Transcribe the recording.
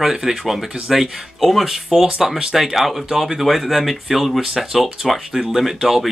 Credit for this one because they almost forced that mistake out of Derby. The way that their midfield was set up to actually limit Derby.